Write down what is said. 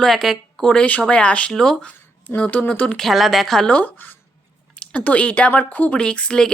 এক এক করে সবাই আসলো, নতুন নতুন খেলা দেখালো। তো এইটা আমার খুব রিস্ক লেগে।